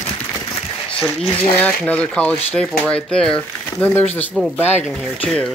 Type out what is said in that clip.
Some Easy Mac, another college staple right there. And then there's this little bag in here too.